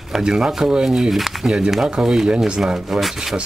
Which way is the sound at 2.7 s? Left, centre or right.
Centre.